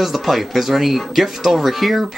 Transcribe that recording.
There's the pipe. Is there any gift over here?